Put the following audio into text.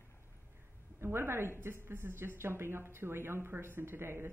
And what about this is just jumping up to a young person today.